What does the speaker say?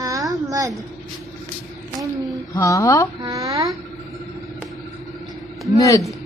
हाँ। मद।